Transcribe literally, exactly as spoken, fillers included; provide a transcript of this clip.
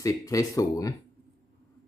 สิบใช้ศูนย์